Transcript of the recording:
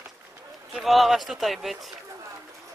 Czy wolałaś tutaj być?